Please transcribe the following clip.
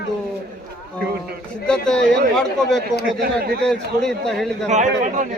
ಒಂದು ಸಿದ್ಧತೆ ಏನು ಮಾಡ್ಕೋಬೇಕು ಅನ್ನೋದನ್ನ ಡೀಟೇಲ್ಸ್ ಕೊಡಿ ಅಂತ ಹೇಳಿದ್ದಾರೆ.